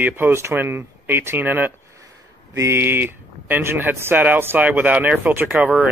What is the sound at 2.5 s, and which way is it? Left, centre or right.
Speech, right.